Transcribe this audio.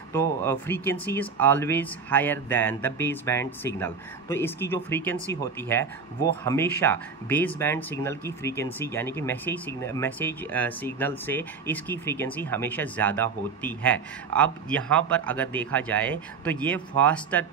तो frequency is always higher than the base band signal. तो इसकी जो फ्रीक्वेंसी होती है वो हमेशा base band signal की फ्रीक्वेंसी यानी कि मैसेज सिग्नल से इसकी फ्रीक्वेंसी हमेशा ज़्यादा होती है। अब यहाँ पर अगर देखा जाए तो ये फास्टर।